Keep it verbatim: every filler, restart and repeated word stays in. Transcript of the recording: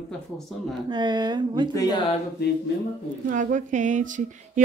Para funcionar. É, muito bom. E tem A água quente, mesma coisa. Água quente. E